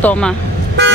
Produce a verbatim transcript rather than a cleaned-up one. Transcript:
Toma.